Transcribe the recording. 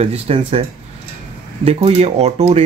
Resistance है। देखो ये ऑटो।